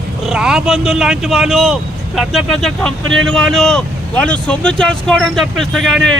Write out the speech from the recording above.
రాబందులు లాంటి వాళ్ళు, పెద్ద పెద్ద కంపెనీలు వాళ్ళు సొమ్ము చేసుకోవడం తప్పిస్తే కానీ.